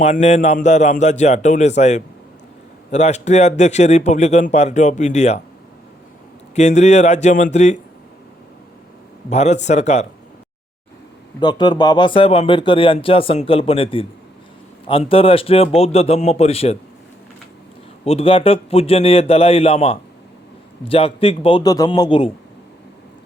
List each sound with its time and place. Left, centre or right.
0.0 s speech: left
6.6 s speech: left
9.3 s speech: left
11.3 s speech: centre
18.0 s speech: left